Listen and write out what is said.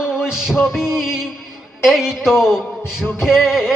ছবি, এই তো সুখে।